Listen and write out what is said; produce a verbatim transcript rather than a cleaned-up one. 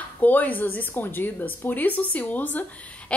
coisas escondidas. Por isso se usa.